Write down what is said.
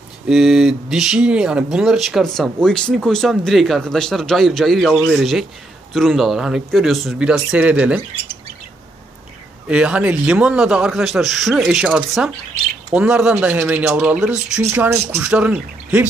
Dişi yani bunları çıkartsam, o ikisini koysam direkt arkadaşlar cayır cayır yavru verecek durumdalar. Hani görüyorsunuz, biraz seyredelim. Hani limonla da arkadaşlar şunu eşe atsam onlardan da hemen yavru alırız. Çünkü hani kuşların hepsi